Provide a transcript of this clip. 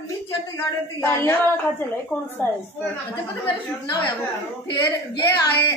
नीचे तो यार तो पहले वाला काजल है, कौन सा है इसका? अच्छा, पता मेरे शूट ना होया वो। फिर ये आए।